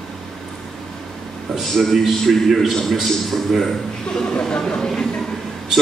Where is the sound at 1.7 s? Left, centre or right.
Centre.